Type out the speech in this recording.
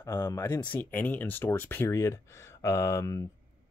I didn't see any in stores, period.